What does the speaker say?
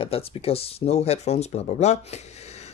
That's because no headphones, blah, blah, blah.